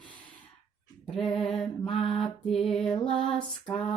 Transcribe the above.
Мати ласкава.